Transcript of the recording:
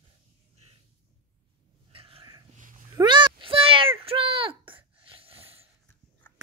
Fire truck.